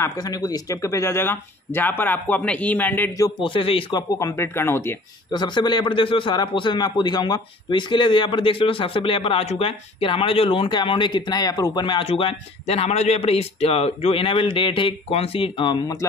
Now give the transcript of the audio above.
आपके सामने कुछ स्टेप के पेज आ जाएगा जहाँ पर आपको अपने ई मैंडेट जो प्रोसेस है इसको आपको कंप्लीट करना होती है। तो सबसे पहले यहाँ पर देख सकते हो सारा प्रोसेस मैं आपको दिखाऊंगा। तो इसके लिए यहाँ पर देख सकते हो सबसे पहले यहाँ पर आ चुका है कि हमारा जो लोन का अमाउंट है कितना है, यहाँ पर ऊपर में आ चुका है। Then हमारा जो यहाँ पर इस जो इनेबल डेट है कौन सी मतलब।